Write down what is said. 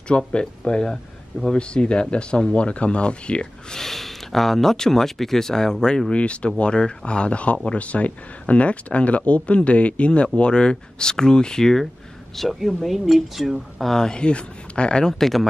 Drop it, but you probably see that there's some water come out here. Not too much because I already released the water, the hot water side. And next, I'm gonna open the inlet water screw here. So you may need to, if I don't think I might.